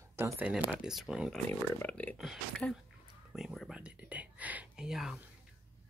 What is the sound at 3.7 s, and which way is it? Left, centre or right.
Whispering, centre.